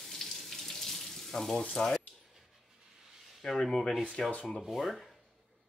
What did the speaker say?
On both sides. You can remove any scales from the board.